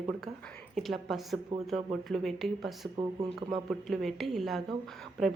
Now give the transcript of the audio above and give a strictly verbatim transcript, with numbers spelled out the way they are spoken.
కూడా ఇట్లా పసుపుతో బొట్లు పెట్టి, పసుపు కుంకుమ బొట్లు పెట్టి ఇలాగ.